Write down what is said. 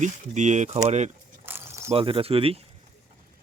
দিয়ে খাবারের বালতিটা ছুঁয়ে দিই।